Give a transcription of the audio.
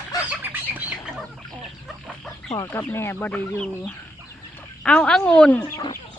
พ่อกับแม่บ่ได้อยู่ เอาองุ่น